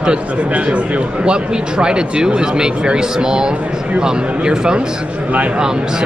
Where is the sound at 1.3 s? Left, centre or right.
Right.